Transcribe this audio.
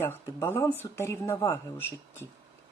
Досягти балансу та рівноваги у житті.